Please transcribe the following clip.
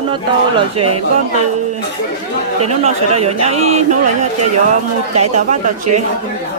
Nó tao là dễ con từ thì nó sẽ là nhá nó là nhá chơi do mua chạy tao bắt tao chơi.